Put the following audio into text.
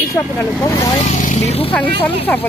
আপোনালোকক মই বিহু ফাংচন চাবলৈ।